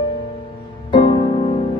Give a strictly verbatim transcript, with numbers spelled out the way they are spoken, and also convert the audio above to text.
(no speech)